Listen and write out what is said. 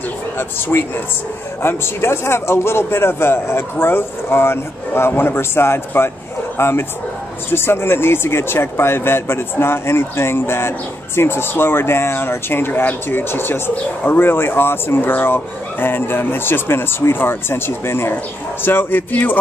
Of sweetness. She does have a little bit of a growth on one of her sides, but it's just something that needs to get checked by a vet, but it's not anything that seems to slow her down or change her attitude. She's just a really awesome girl, and it's just been a sweetheart since she's been here. So if you